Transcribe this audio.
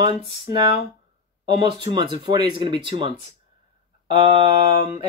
Months now. Almost 2 months. In 4 days, it's going to be 2 months.